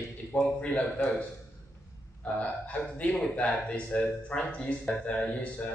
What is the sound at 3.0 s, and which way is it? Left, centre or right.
Speech, centre.